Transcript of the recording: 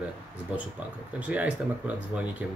zboczu punk rock. Także ja jestem akurat zwolennikiem.